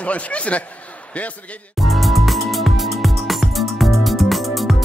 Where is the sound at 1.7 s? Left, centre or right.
Centre.